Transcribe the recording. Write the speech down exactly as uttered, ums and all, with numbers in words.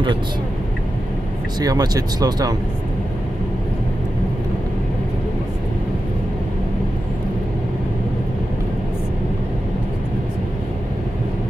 See how much it slows down.